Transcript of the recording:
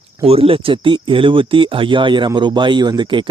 1,75,000 ரூபாய் வந்து கேட்க.